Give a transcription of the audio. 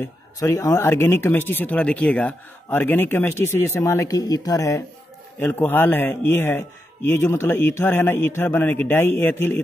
Sorry organic chemistry से थोड़ा देखिएगा। ऑर्गेनिक केमिस्ट्री से जैसे मान लें कि ईथर है, एल्कोहल है, ये है, ये जो मतलब ईथर है ना, ईथर बनाने की डाई एथिल।